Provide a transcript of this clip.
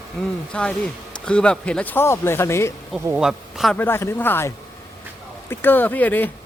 อืม ใช่ดิ คือแบบเห็นแล้วชอบเลยคันนี้ โอ้โห แบบพลาดไม่ได้คันนี้ต้องถ่าย ติ๊กเกอร์พี่อันนี้